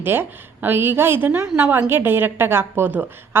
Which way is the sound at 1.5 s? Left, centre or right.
Centre.